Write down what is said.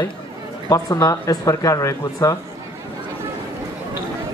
प्रश्न यस प्रकार रहेको छ।